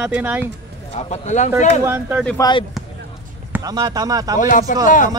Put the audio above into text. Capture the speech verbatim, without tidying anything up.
Natin ay Apat na lang, sir. thirty-one thirty-five. Tama, tama, tama yung Wala, apat score. lang. Tama.